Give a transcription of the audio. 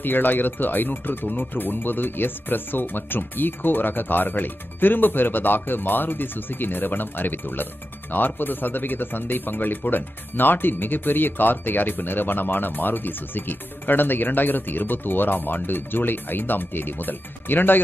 7,599 Espresso மற்றும் ego ரக கார்களை திரும்ப பெறுவதாக மாருதி சுசுகி நிறுவனம் அறிவித்துள்ளது. 40% சந்தை பங்களிப்புடன் நாட்டின் மிகப்பெரிய கார் தயாரிப்பு நிறுவனமான மாருதி சுசுகி கடந்த 2021ஆம் ஆண்டு ஜூலை 5ஆம் தேதி முதல்